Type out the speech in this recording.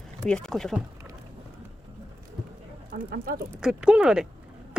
위에 스티커 있어서. 안 따져. 그 꼭 눌러야 돼.